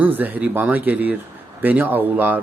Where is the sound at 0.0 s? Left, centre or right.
Right.